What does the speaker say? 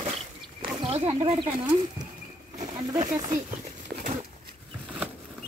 ఒక రోజు ఎండబెడతాను. ఎండబెట్టేసి ఇప్పుడు.